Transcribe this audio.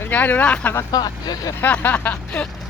เป็นไงดูหน้ามาก่อน